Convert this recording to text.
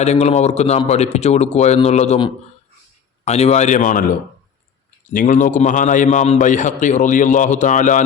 കാര്യങ്ങളും അവർക്ക് നാം പഠിപ്പിച്ചു കൊടുക്കുക എന്നുള്ളതും അനിവാര്യമാണല്ലോ. നിങ്ങൾ നോക്കൂ, മഹാനായ ഇമാം ബൈഹഖി റളിയല്ലാഹു തആല.